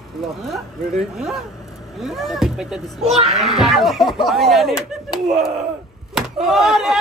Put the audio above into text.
Ready. আমি জানি।